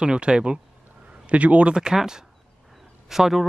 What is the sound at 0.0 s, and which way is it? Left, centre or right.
Speech, right.